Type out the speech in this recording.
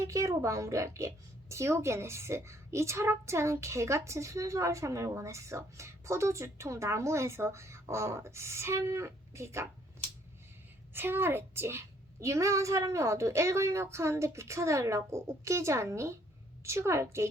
개로 마무리할게. 디오게네스. 이 철학자는 개같은 순수한 삶을 원했어. 포도주통 나무에서 그러니까 생활했지. 유명한 사람이 와도 일관력 하는데 비켜달라고. 웃기지 않니? 추가할게.